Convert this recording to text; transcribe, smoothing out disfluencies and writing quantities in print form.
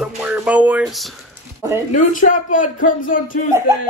Somewhere, boys. New tripod comes on Tuesday.